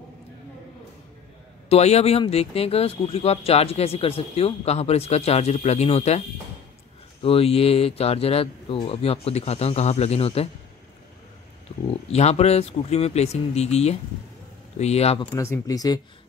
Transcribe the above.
तो आइए अभी हम देखते हैं कि स्कूटरी को आप चार्ज कैसे कर सकते हो, कहाँ पर इसका charger plug in होता है। तो ये चार्जर है, तो अभी आपको दिखाता हूँ कहाँ प्लग इन होता है। तो यहाँ पर स्कूटरी में प्लेसिंग दी गई है, तो ये आप अपना सिंपली से।